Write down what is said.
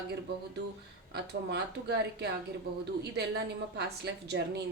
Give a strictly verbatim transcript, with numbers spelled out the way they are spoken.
ಆಗಿರಬಹುದು ಅಥವಾ ಮಾತುಗಾರಿಕೆ ಆಗಿರಬಹುದು, ಇದೆಲ್ಲ ನಿಮ್ಮ past life journey.